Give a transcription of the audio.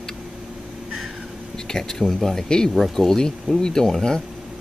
These cats coming by. Hey, Ruck Goldie, what are we doing, huh?